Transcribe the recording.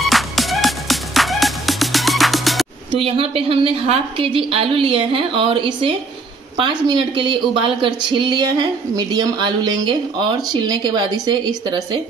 तो यहाँ पे हमने हाफ केजी आलू लिया है और इसे 5 मिनट के लिए उबाल कर छील लिया है। मीडियम आलू लेंगे और छीलने के बाद इसे इस तरह से।